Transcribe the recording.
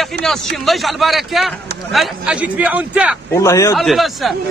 أخي، الله يجعل البركة. أجي تبيعو انت. والله يا ودي.